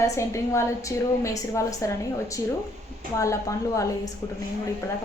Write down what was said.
Centering వాళ్ళు వచ్చిర్రు, మేస్త్రి వాళ్ళు వస్తారని వచ్చిర్రు. వాళ్ళ పనులు వాళ్ళు చేసుకుంటారు. నేను కూడా ఇప్పటిదాకా.